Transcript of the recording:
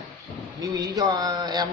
Lưu ý cho em.